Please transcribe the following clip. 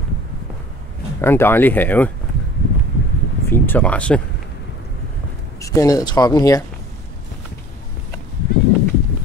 Der er en dejlig have. Fin terrasse. Nu skal jeg ned ad trappen her.